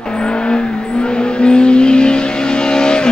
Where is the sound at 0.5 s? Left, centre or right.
Left.